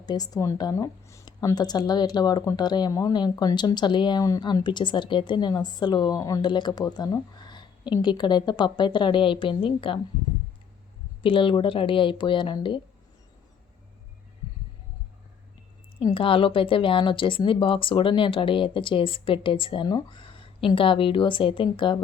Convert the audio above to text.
కప్పేస్తూ ఉంటాను. అంత చల్లగా ఎట్లా పడుకుంటారో ఏమో, నేను కొంచెం చలి అనిపించేసరికి అయితే నేను అస్సలు ఉండలేకపోతాను. ఇంక ఇక్కడైతే పప్పు అయితే రెడీ అయిపోయింది. ఇంకా పిల్లలు కూడా రెడీ అయిపోయారండి. ఇంకా ఆలోపు అయితే వ్యాన్ వచ్చేసింది. బాక్స్ కూడా నేను రెడీ అయితే చేసి పెట్టేసాను. ఇంకా ఆ వీడియోస్ అయితే ఇంకా.